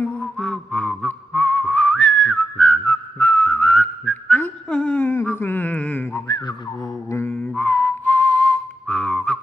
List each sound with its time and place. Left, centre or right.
0.0 s music: left
0.4 s a sound: centre
1.0 s whistling: left
2.6 s whistling: left
3.4 s whistling: left
4.6 s humming: left
5.1 s a sound: left
7.1 s mantra: left
7.5 s whistling: left